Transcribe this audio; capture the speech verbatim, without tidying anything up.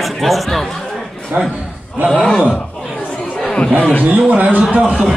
Tussenstand. Kijk, daar gaan we. Kijk eens, de jongen, hij is een tachtig.